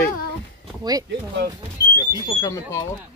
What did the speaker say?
Wait. Get close. Yeah, people coming, Paula.